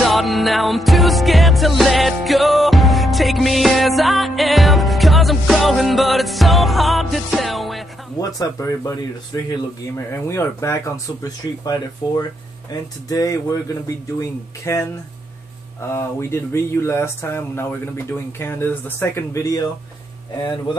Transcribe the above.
Now I'm too scared to let go. Take me as I am, 'cause I'm growing, but it's so hard to tell when. What's up everybody, it's 3 Halo Gamer, and we are back on Super Street Fighter 4, and today we're gonna be doing Ken. We did Ryu last time, now we're gonna be doing Ken. This is the second video, and without